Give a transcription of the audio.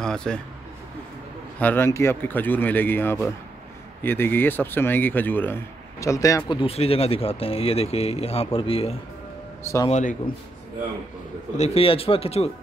यहाँ से हर रंग की आपकी खजूर मिलेगी यहाँ पर। ये देखिए, ये सबसे महंगी खजूर है। चलते हैं आपको दूसरी जगह दिखाते हैं। ये देखिए यहाँ पर भी है। अस्सलाम वालेकुम। देखिए अजवा खजूर।